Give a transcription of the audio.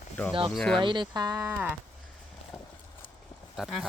ดอก ดอกสวยเลยค่ะ ตัดขา